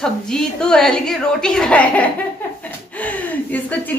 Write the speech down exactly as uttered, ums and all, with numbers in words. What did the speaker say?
सब्जी तो है लेकिन रोटी है। इसको।